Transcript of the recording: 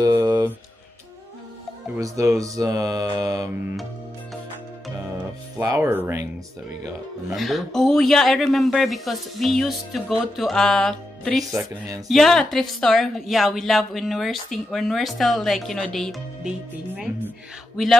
It was those flower rings that we got, remember? Oh yeah, I remember, because we used to go to a thrift secondhand store. Yeah, thrift store. Yeah, we love when we're still like, you know, dating, right? Mm-hmm. We love.